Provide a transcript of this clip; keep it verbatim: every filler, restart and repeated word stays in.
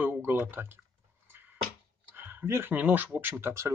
Угол атаки. Верхний нож, в общем-то, абсолютно.